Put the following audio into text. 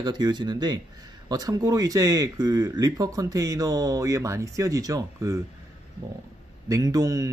되어지는데 참고로 이제 그 리퍼 컨테이너에 많이 쓰여지죠. 그 뭐 냉동.